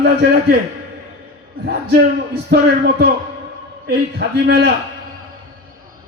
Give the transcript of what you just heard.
জেলাকে রাজ্যের স্তরের মতো এই খাদি মেলা।